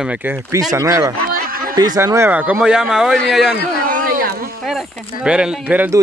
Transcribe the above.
Que es pizza nueva. Pizza nueva. ¿Cómo llama hoy, niña Jan? Espera el.